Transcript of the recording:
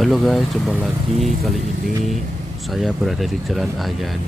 Halo guys, jumpa lagi. Kali ini saya berada di Jalan Ayani.